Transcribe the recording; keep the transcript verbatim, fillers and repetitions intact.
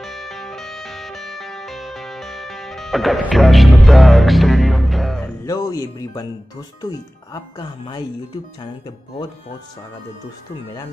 I got the cash in the bag, stadium packed. Hello everyone, दोस्तों आपका हमारे YouTube channel पे बहुत बहुत स्वागत है। दोस्तों मेरा।